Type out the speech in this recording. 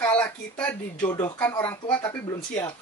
Kala kita dijodohkan orang tua tapi belum siap.